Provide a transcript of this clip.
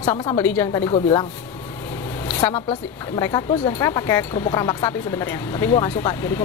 Sama sambal hijau yang tadi gue bilang. Sama plus mereka tuh sebenarnya pakai kerupuk rambak sapi sebenarnya, tapi gue nggak suka, jadi gue